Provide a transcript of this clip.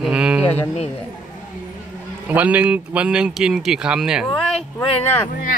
เที่ยวกันนี่แหละ วันหนึ่งวันหนึ่งกินกี่คำเนี่ย โอ้ยไม่น่า